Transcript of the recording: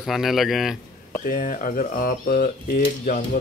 खाने लगे हैं। अगर आप एक जानवर।